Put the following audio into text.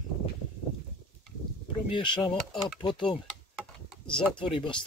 Promiješamo, a potom zatvorimo.